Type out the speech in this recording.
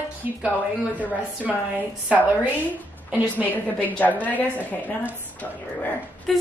Keep going with the rest of my celery and just make like a big jug of it, I guess. Okay, now it's going everywhere. This